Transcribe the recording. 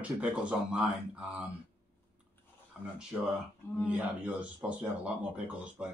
Two pickles on mine. I'm not sure you have yours. It's supposed to have a lot more pickles, but.